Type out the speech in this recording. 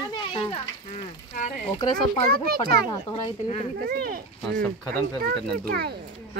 ओकरे सब 5 रुपये फटा था तोहरा इतनी इतनी कैसे? हाँ, सब खत्म कर करना दो।